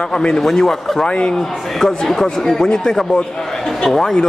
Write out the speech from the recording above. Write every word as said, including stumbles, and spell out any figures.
I mean, when you are crying, because because when you think about wine, you don't.